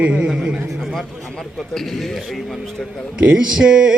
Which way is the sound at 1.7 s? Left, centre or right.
Centre.